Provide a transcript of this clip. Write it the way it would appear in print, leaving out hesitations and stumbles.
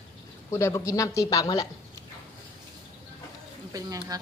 ผู้ใดบ่กินน้ำตีปากมาแหละ มันเป็นไงคะ?